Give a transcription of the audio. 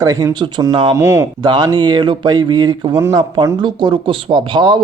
గ్రహించుచున్నాము. దానియేలుపై వీరికి ఉన్న పండ్లు కొరుకు స్వభావం.